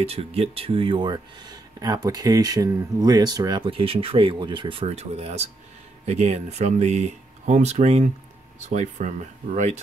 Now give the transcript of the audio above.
To get to your application list or application tray, we'll just refer to it as. Again, from the home screen, swipe from right